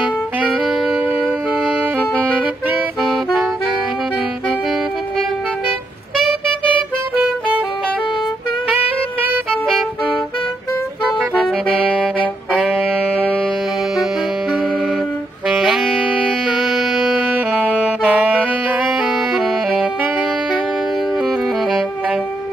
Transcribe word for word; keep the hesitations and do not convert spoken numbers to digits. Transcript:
(no speech)